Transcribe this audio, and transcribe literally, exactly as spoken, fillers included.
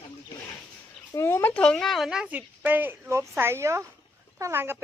โอ้มันถึงนางแล้วนางสิไปหลบใสเยอะ ข้างหลังก็